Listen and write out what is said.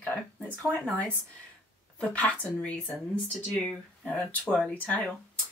It's quite nice for pattern reasons to do a twirly tail.